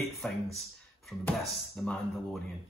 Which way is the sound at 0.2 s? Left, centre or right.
Centre.